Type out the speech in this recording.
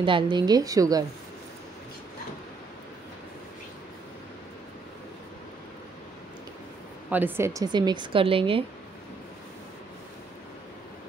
डाल देंगे शुगर और इसे अच्छे से मिक्स कर लेंगे।